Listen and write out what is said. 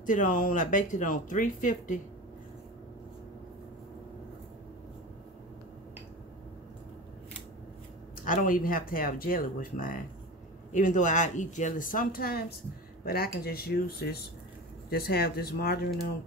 I baked it on 350. I don't even have to have jelly with mine. Even though I eat jelly sometimes, but I can just use this, just have this margarine on.